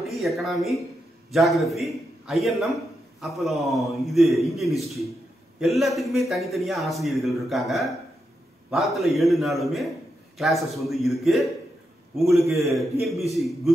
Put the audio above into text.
Economy, geography, INM, அப்புறம் இது Indian history எல்லாத்துக்குமே தனித்தனியாக ஆசிரியர்கள் இருக்காங்க. வாரத்தில் 7 நாளுமே கிளாஸஸ் வந்து இருக்கு. உங்களுக்கு டிஎன்பிஎஸ்சி.